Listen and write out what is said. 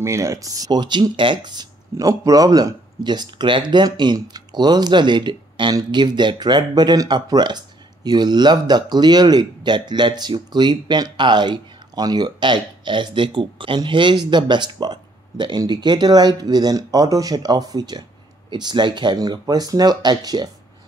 Minutes. Poaching eggs? No problem. Just crack them in, close the lid and give that red button a press. You will love the clear lid that lets you keep an eye on your egg as they cook. And here's the best part, the indicator light with an auto shut off feature. It's like having a personal egg chef.